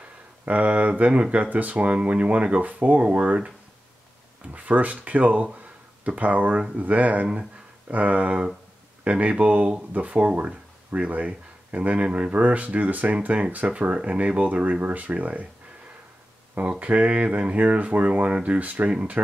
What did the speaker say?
Then we've got this one. When you want to go forward, first kill the power, then enable the forward relay, and then in reverse do the same thing except for enable the reverse relay. Okay, then here's where we want to do straight and turn.